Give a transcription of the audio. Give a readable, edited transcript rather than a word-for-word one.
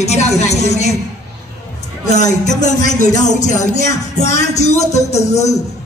Em kiểm tra em. Rồi, cảm ơn hai người đã hỗ trợ nha. Khoan chưa, từ từ.